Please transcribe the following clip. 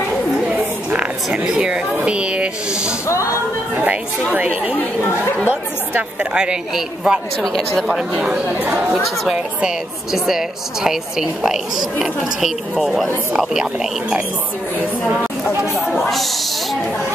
Tempura fish. Basically, lots of stuff that I don't eat right until we get to the bottom here, which is where it says dessert tasting plate and petit fours. I'll be able to eat those. I'll just.